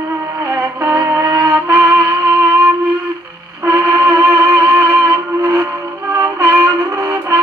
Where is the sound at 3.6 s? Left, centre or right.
Right.